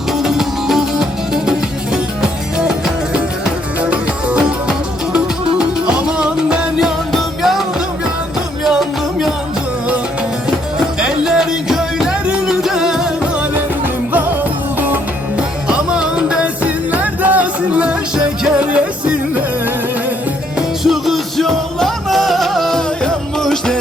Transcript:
Aman ben yandım, yandım, yandım, yandım, yandım. Ellerin köylerinde alemim kaldı. Aman desinler, desinler, şeker yesinler. Şu kız yollara yanmış.